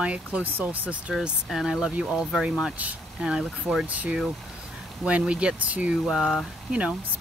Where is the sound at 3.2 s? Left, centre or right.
Centre.